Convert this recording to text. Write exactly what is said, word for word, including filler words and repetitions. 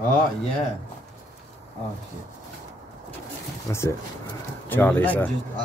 Oh, yeah. Oh, shit. That's it. Charlie's uh, just,